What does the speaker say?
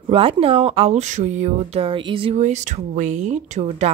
Right now, I will show you the easiest way to